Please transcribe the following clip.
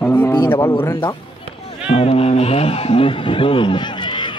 இந்த பால் ஒரு ரன் தான்.